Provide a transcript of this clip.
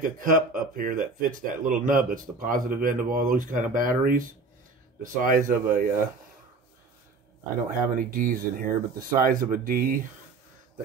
A cup up here that fits that little nub. That's the positive end of all those kind of batteries. The size of a, I don't have any D's in here, but the size of a D.